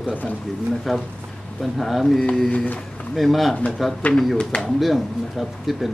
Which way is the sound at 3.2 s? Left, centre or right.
Centre.